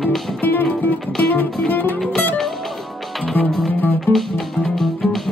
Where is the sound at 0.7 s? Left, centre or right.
Left.